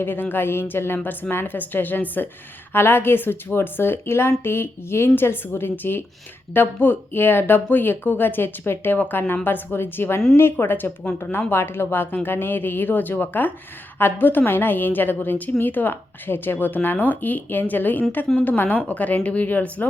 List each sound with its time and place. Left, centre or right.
0.0 s speech: left